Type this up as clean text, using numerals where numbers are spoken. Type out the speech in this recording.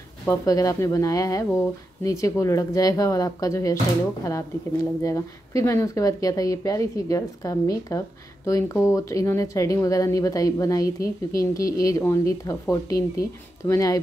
Puff वगैरह आपने बनाया है वो नीचे को लुढ़क जाएगा और आपका जो हेयर स्टाइल है वो ख़राब दिखने लग जाएगा। फिर मैंने उसके बाद किया था ये प्यारी सी गर्ल्स का मेकअप। तो इन्होंने थ्रेडिंग वगैरह नहीं बनाई थी क्योंकि इनकी एज ओनली 14 थी। तो मैंने आई।